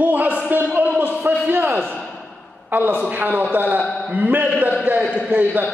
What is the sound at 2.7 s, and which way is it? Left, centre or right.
A man's voice, right.